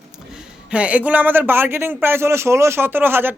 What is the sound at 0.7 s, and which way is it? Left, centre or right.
Speech, right.